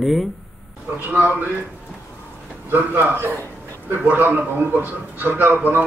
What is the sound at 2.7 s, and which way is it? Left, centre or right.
A man's voice, right.